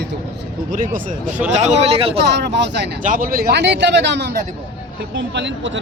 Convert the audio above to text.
উপরেই করছে। দর্শক, যা বলবে লিগাল কথা। আমরা ভাও চাই না। যা বলবে লিগাল। পানির দামে দাম আমরা দিব। কোম্পানির।